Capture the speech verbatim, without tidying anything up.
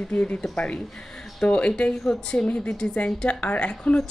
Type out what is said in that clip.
দিয়ে দিতে পারি। তো এটাই হচ্ছে মেহেদির ডিজাইনটা। আর এখন হচ্ছে।